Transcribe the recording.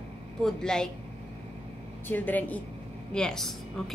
Food like children eat. Yes. Okay.